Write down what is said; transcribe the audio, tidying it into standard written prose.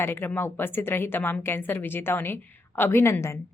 કાર્યક્રમમાં ઉપસ્થિત રહી તમામ કેન્સર વિજેતાઓને અભિનંદન.